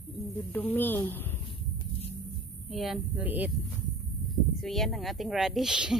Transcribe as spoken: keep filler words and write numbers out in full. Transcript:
Dudumi. Ayan, liit. So, yan ang ating radish.